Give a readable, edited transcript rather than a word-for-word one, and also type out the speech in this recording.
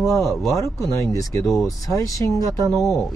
は悪くないんですけど、最新型の